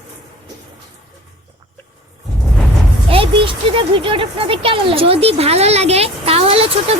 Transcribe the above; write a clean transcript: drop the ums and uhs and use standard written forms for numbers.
এই বৃষ্টিতে ভিডিওটা আপনাদের কেমন লাগে? যদি ভালো লাগে তাহলে ছোট।